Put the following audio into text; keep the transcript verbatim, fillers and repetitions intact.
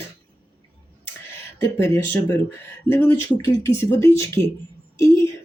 Тепер я ще беру невеличку кількість водички і.